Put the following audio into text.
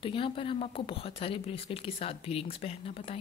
तो यहाँ पर हम आपको बहुत सारे ब्रेसलेट के साथ भी रिंग्स पहनना बताएंगे।